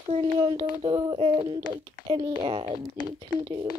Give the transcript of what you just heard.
For NeonDodo and like any ads you can do.